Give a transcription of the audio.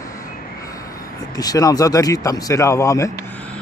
Když se nám zadaří, tam se dáváme.